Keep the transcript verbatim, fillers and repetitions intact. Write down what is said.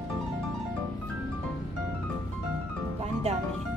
Diba, ang dami.